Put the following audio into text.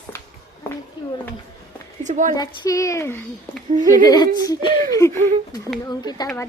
আমি কি বলবো? কিছু বল। যাচ্ছি, খেতে যাচ্ছি অঙ্কিতার।